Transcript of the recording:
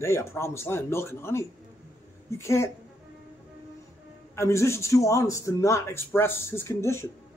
Day, a promised land, milk and honey. You can't, a musician's too honest to not express his condition.